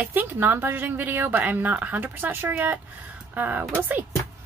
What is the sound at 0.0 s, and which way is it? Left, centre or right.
A woman's voice, right.